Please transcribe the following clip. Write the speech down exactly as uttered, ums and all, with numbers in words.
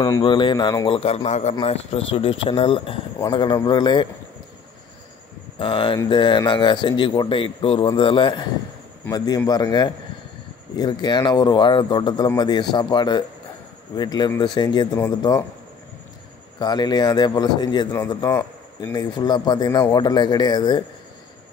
நண்பர்களே, நான் உங்கள் Karuna Karuna express YouTube channel. வணக்கம் நண்பர்களே. இந்த நாங்கள் செஞ்சிக்கோட்டை டூர் வந்ததில் மதியம் பாருங்கள், இயற்கையான ஒரு வாழை தோட்டத்தில் மதியம் சாப்பாடு வீட்டிலேருந்து செஞ்சு எடுத்துன்னு வந்துட்டோம். காலையிலையும் அதே போல் செஞ்சு எடுத்துன்னு வந்துட்டோம். இன்றைக்கி ஃபுல்லாக பார்த்தீங்கன்னா ஹோட்டலே கிடையாது.